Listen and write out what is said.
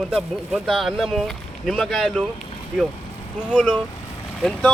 కొంత అన్నము, నిమ్మకాయలు, ఇగో పువ్వులు ఎంతో.